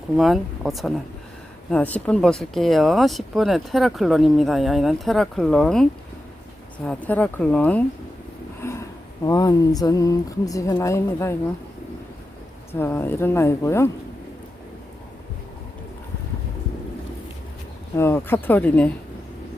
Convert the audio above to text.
95,000원. 자, 10분 보실게요. 10분에 테라클론입니다. 이 아이는 테라클론. 자, 테라클론. 완전 큼직한 아이입니다, 이거. 자, 이런 아이고요. 카토리네.